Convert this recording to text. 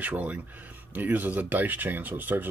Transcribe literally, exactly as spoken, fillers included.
Rolling. It uses a dice chain, so it starts.